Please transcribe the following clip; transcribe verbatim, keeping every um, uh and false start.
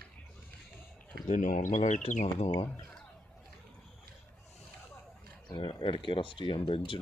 ഇത് നോർമലായിട്ട് നടന്നു പോവാൻ, ഇടയ്ക്ക് റെസ്റ്റ് ചെയ്യാൻ ബെഞ്ച്.